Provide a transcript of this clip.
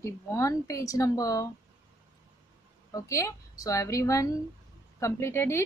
One page number. Okay, so everyone completed it.